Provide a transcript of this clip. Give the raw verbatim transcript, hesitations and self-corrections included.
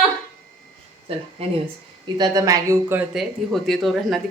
चला, एनिवेज, इथं आता मॅगी उकळते, ती होते तोपर्यंत ती.